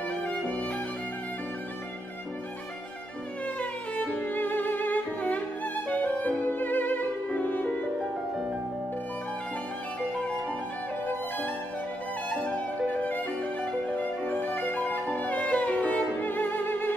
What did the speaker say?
(no speech)